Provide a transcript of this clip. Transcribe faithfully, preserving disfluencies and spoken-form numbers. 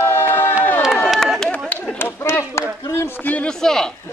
Да здравствуют крымские леса!